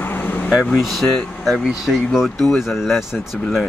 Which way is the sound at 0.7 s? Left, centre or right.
Centre.